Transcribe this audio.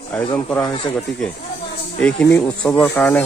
আয়োজন কৰা হৈছে। গতিকে এইখিনি উৎসৱৰ কাৰণে।